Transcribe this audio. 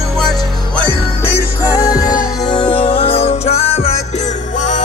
Watching, why you need to cry? Drive right through the wall.